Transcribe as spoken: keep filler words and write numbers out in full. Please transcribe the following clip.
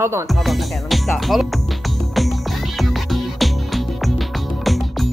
Hold on, hold on. Okay, let me stop. Hold on.